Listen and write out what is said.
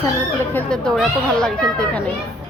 খেলতে দৌড়, এত ভালো লাগে খেলতে এখানে।